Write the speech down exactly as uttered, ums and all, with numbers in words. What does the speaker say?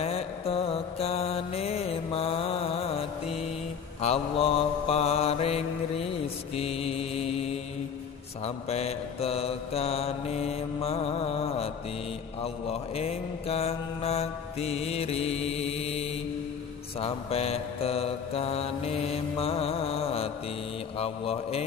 Tekane mati Allah paring rizki, sampai tekane mati Allah ingkang nakdiri, sampai tekane mati Allah.